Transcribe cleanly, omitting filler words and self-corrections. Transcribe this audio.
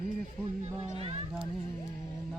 ফুল বাগানে।